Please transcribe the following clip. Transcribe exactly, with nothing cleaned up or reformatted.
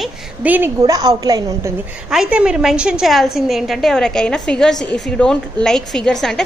దీనికి కూడా అవుట్లైన్ ఉంటుంది. అయితే మీరు మెన్షన్ చేయాల్సింది ఏంటంటే, ఎవరికైనా figures, if you don't like figures అంటే.